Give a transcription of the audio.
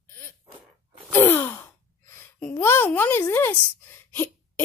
Whoa, what is this?